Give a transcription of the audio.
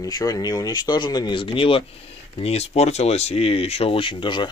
Ничего не уничтожено, не сгнило, не испортилось и еще очень даже